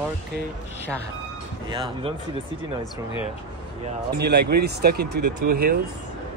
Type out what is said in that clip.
پارک شهر. Yeah. You don't see the city noise from here. Yeah. And you're like really stuck into the two hills.